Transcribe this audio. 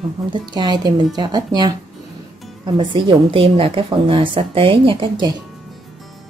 Còn không thích cay thì mình cho ít nha. Và mình sử dụng thêm là cái phần sa tế nha các anh chị.